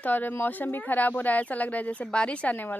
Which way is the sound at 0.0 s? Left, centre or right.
Left.